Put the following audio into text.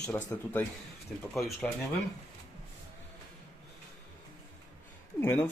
Jeszcze raz te tutaj w tym pokoju szklarniowym. Mówię, no.